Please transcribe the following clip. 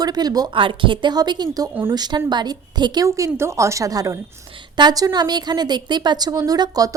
করে ফেলবো, আর খেতে হবে কিন্তু অনুষ্ঠান বাড়ির থেকেও কিন্তু অসাধারণ। তার জন্য আমি এখানে দেখতেই পাচ্ছ বন্ধুরা কত